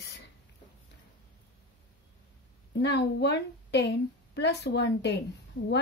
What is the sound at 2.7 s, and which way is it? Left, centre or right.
A woman's voice, left.